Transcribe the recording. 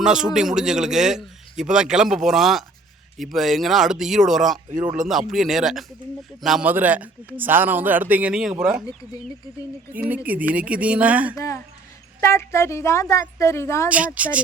Shooting முடிஞ்சு எங்களுக்கு இப்போ தான் கிளம்ப போகிறோம். இப்போ எங்கன்னா அடுத்து ஈரோடு வரோம். ஈரோடுலேருந்து அப்படியே நேர நான் மதுரை, சாதனா வந்து அடுத்து எங்கே நீங்கள் எங்கே போகிற? தின்னுக்கு தினுக்கு தீனா. தத்தரிதான் தத்தரிதான் தத்தரி.